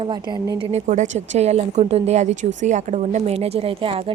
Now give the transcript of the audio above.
వాటి అన్నింటినీ కూడా చెక్ చేయాలనుకుంటుంది. అది చూసి అక్కడ ఉన్న మేనేజర్ అయితే ఆగండి.